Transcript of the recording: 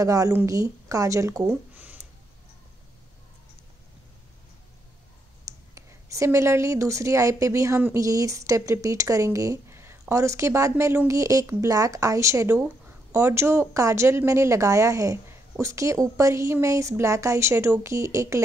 लगा लूँगी काजल को। सिमिलरली दूसरी आई पे भी हम यही स्टेप रिपीट करेंगे। और उसके बाद मैं लूँगी एक black eye shadow और जो काजल मैंने लगाया है उसके ऊपर ही मैं इस black eye shadow की एक